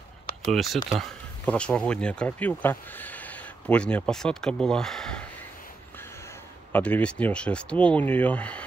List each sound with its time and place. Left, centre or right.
0.5 s speech: centre
6.7 s speech: centre